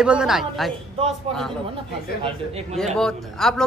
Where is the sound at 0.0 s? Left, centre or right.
Centre.